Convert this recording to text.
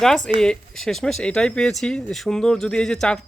গাছ এই শেষমেশ এটাই পেয়েছি যে সুন্দর, যদি এই যে চার